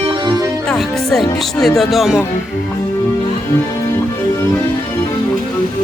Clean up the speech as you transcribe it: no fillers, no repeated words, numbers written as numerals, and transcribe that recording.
Так, все, пішли додому.